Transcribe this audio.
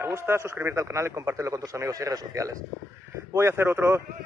Me gusta, suscribirte al canal y compartirlo con tus amigos y redes sociales. Voy a hacer otro.